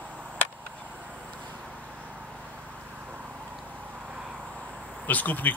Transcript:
Skupni.